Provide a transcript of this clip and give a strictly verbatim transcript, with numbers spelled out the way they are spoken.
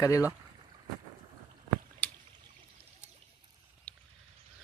કરી લો.